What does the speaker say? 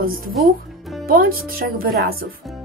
Z dwóch bądź trzech wyrazów.